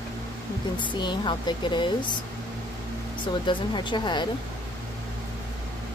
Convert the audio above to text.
You can see how thick it is, so it doesn't hurt your head.